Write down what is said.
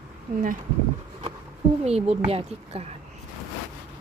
นะ ผู้มีบุญญาธิการ